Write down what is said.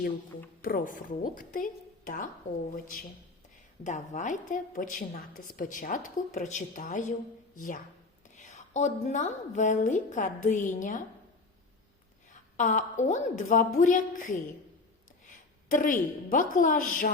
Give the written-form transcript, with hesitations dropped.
Про фрукти та овочі. Давайте починати. Спочатку прочитаю я. Одна велика диня, а он два буряки, три баклажани.